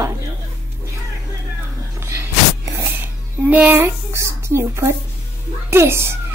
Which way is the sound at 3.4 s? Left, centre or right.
Right.